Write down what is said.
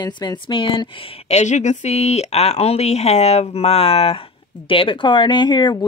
Spin, spin, spin. As you can see, I only have my debit card in here.